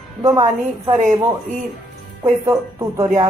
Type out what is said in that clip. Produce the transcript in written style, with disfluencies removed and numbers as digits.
Domani faremo questo tutorial.